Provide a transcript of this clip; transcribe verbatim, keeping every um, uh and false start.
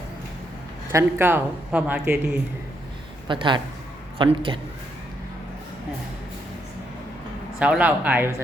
ชั้นเก้าพระมหาเจดีย์ พระธาตุขอนแก่น สาวเล่าวอายว่าซั่น.